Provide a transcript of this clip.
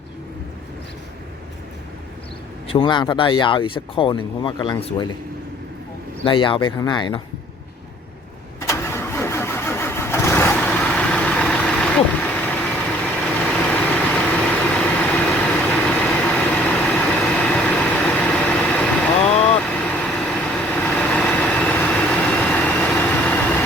ช่วงล่างถ้าได้ยาวอีกสักข้อหนึ่งผมว่ากำลังสวยเลย ได้ยาวไปข้างหน้าอีกเนาะ โอ้ อ๋อ